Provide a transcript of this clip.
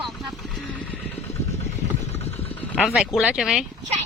ครับ เอาใส่คูแล้วใช่ไหม ใช่